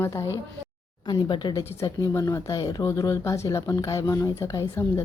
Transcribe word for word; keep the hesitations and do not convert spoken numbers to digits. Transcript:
आहे आणि बटाट्याची चटणी बनवत आहे. रोज रोज भाजीला पण काय बनवायचं काही समजत.